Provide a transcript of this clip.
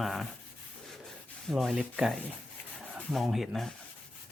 รอยเล็บไก่ มองเห็นนะ